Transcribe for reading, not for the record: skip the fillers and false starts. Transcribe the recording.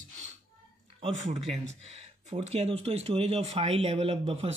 और food grains. Fourth क्या है दोस्तों, storage of high level of buffer।